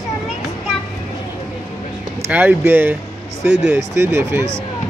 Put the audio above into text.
Hi, bear. Stay there first.